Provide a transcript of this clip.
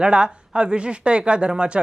लढा हा विशिष्ट एका धर्माच्या.